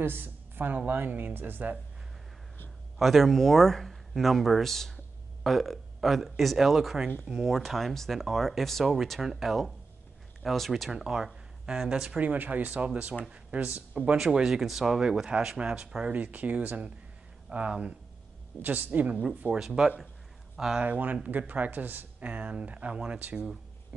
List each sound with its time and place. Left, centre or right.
0.0 s speech: right
3.0 s speech: centre
10.9 s speech: centre
12.2 s speech: right
14.1 s speech: centre
16.1 s speech: right
19.6 s speech: centre
20.8 s speech: right